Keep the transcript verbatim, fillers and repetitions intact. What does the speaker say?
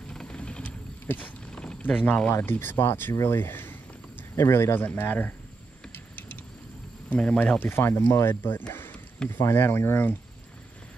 It's, there's not a lot of deep spots. You really, it really doesn't matter. I mean, it might help you find the mud, but you can find that on your own.